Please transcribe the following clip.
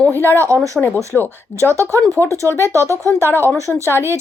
মহিলারা অনশনে বসলো। যতক্ষণ ভোট চলবে ততক্ষণ তারা অনশন চালিয়ে।